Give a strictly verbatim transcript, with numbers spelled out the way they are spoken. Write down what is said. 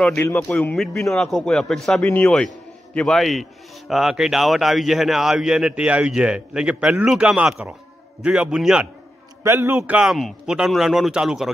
દિલમાં કોઈ ઉમ્મીદ બી ન રાખો, કોઈ અપેક્ષા બી નહીં હોય કે ભાઈ કંઈ દાવત આવી જાય ને આ આવી જાય ને તે આવી જાય. એટલે કે પહેલું કામ આ કરો. જોઈએ આ બુનિયાદ, પહેલું કામ પોતાનું રાંધવાનું ચાલુ કરો.